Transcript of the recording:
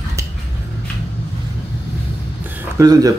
그래서 이제